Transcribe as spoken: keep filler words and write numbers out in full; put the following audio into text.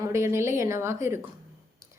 நம்முடைய நிலை என்னவாக இருக்கும்?